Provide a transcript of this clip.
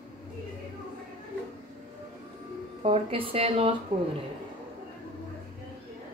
Porque se nos pudre.